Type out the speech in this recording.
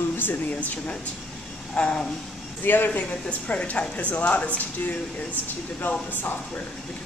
Moves in the instrument. The other thing that this prototype has allowed us to do is to develop a software.